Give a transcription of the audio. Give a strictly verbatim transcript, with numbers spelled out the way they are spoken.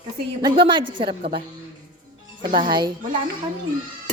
Kasi yung Nagba-magic sarap ka ba? Sa bahay? Wala na kami.